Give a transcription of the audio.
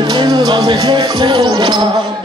Als ik.